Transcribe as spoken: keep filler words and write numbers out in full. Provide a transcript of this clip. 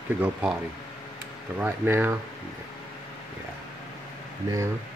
to go potty. But right now, yeah, now.